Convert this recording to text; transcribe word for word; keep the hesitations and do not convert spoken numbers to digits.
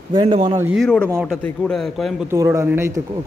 வேண்டுமானால் ஈரோடு மாவட்டத்தை கூட கோயம்புத்தூருடன் இணைத்து.